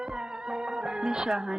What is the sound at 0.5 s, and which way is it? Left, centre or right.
Music, centre.